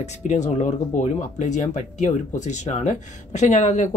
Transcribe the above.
Experience ഉള്ളവർക്ക് പോലും apply ചെയ്യാൻ പറ്റിയ ഒരു പൊസിഷനാണ്. പക്ഷേ ഞാൻ അതിനെ